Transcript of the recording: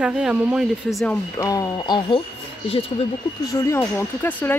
Carré, à un moment, il les faisait en rond. Et j'ai trouvé beaucoup plus joli en rond. En tout cas, ceux-là,